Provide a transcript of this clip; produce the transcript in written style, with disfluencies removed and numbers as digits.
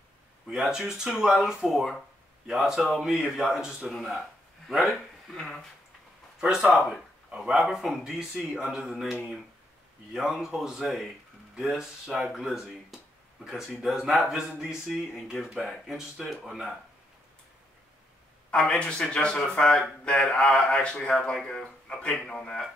We gotta choose two out of the four. Y'all tell me if y'all interested or not. Ready? Mm-hmm. First topic. A rapper from DC under the name Young Jose diss Shy Glizzy because he does not visit DC and give back. Interested or not? I'm interested just for the fact that I actually have like an opinion on that.